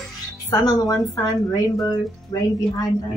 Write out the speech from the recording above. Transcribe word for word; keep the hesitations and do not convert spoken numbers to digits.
Sun on the one side, rainbow, rain behind us.